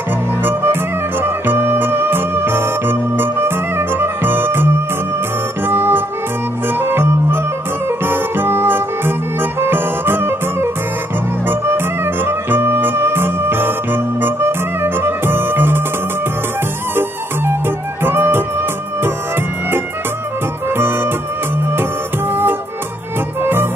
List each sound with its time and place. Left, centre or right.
0.4 s music: right
17.5 s music: right
20.7 s music: right
22.3 s music: right